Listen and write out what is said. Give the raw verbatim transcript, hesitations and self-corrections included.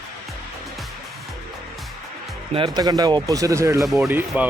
നേരത്തെ കണ്ട ഓപ്പോസിറ്റ് സൈഡിലെ ബോഡി ഭാഗം.